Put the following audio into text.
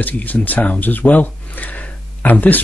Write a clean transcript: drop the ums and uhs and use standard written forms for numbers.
Cities and towns as well. And this